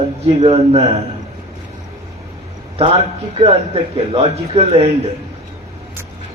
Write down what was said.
ಅರ್ಜಿಗಳನ್ನು ತಾರ್ಕಿಕ ಹಂತಕ್ಕೆ, ಲಾಜಿಕಲ್ ಎಂಡ್.